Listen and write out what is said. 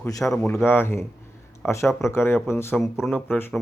हुशार मुलगा आहे. अशा प्रकारे आपण संपूर्ण प्रश्न.